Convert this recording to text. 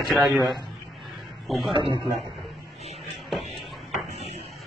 कचरा जो है वो बाहर निकला।